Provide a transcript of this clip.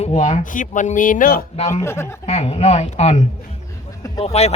หัว คลิปมันมีเนอะ ดำห้างน้อยอ่อน บ่ไฟ